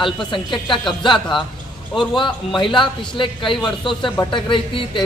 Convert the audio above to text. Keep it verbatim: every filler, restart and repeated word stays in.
अल्पसंख्यक का कब्जा था और वह महिला पिछले कई वर्षों से भटक रही थी।